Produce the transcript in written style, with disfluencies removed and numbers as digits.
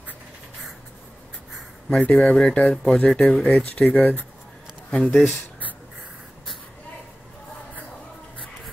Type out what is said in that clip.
Multivibrator, positive edge trigger, and this.